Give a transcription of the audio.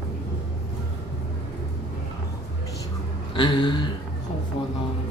好烦啊！